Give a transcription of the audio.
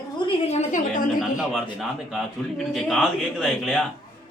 ஊர்லயும் தெரியாம தான் உங்கள்கிட்ட வந்திருக்கேன். என்ன நல்ல வார்த்தை. நான் தான் சொல்லிக்கிட்டு இருக்கேன். காது கேட்குதா கேட்கலையா?